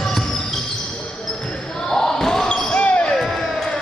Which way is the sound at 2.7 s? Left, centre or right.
Left.